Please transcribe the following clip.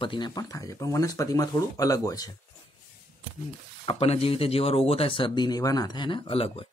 પણ થાય છે, પણ વનસ્પતિમાં થોડું અલગ હોય છે. આપણને જે રીતે જેવા રોગો થાય, શરદીને એવા ના થાય, એને અલગ હોય.